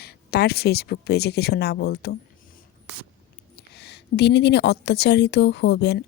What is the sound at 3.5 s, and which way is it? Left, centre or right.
A woman's voice, left.